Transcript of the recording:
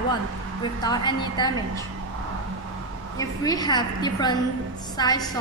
one without any damage. If we have different size.